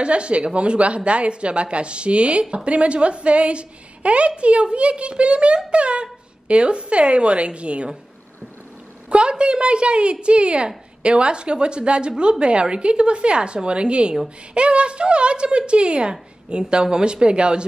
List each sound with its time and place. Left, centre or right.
0.0 s a woman's voice: right
9.1 s a woman's voice: right